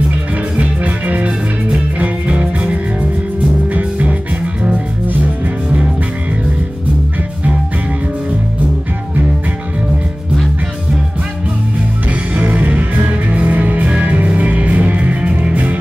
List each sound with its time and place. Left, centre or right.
0.6 s music: right
12.4 s music: right